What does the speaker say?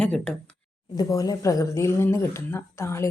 കിട്ടും. ഇതുപോലെ പ്രകൃതിയിൽ നിന്ന് കിട്ടുന്ന താളുകൾ.